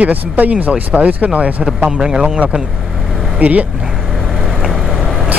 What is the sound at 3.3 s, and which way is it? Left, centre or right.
Speech, right.